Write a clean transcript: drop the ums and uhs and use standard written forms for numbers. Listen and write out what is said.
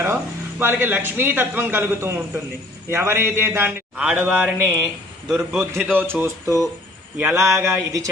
వాళ్ళకి లక్ష్మీతత్వం కలుగుతూ ఉంటుంది. ఎవరైతే దాన్ని ఆడవారిని దుర్బుద్ధితో చూస్తూ ఎలాగా ఇది.